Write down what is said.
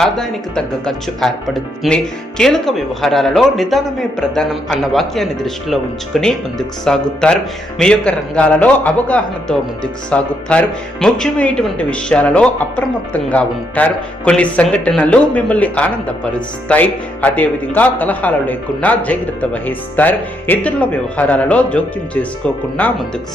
ఆదాయానికి తగ్గ ఖర్చు ఏర్పడుతుంది. కీలక వ్యవహారాలలో నిదానమే ప్రధానం అన్న వాక్యాన్ని దృష్టిలో ఉంచుకుని ముందుకు సాగుతారు. మీ యొక్క రంగాలలో అవగాహనతో ముందుకు సాగుతారు. ముఖ్యమైనటువంటి విషయాలలో అప్రమత్తంగా ఉంటారు. కొన్ని సంఘటనలు మిమ్మల్ని ఆనందపరుస్తాయి. అదేవిధంగా కలహాలు లేకుండా జాగ్రత్త వహిస్తారు. ఇతరుల వ్యవహారాలలో జోక్యం చేసుకోకుండా ముందుకు.